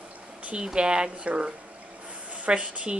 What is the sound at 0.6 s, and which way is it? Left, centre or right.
Speech, right.